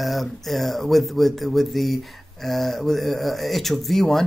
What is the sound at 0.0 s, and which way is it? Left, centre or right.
Speech, centre.